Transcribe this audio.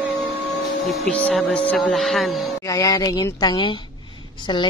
Dipisah bersebelahan. Gaya dengan tange. Selai.